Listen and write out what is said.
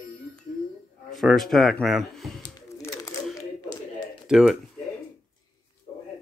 First pack, man. Do it.